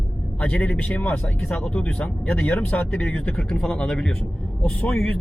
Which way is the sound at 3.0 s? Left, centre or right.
Centre.